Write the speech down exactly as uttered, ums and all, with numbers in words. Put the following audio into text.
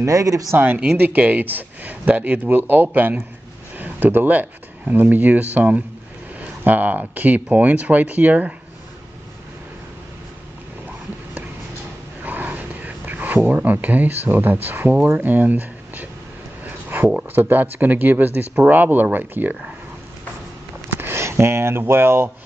Negative sign indicates that it will open to the left. And let me use some uh, key points right here. One, two, three, four. Okay, so that's four and four. So that's gonna give us this parabola right here. And well,